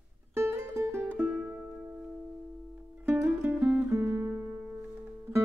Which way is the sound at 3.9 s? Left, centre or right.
Right.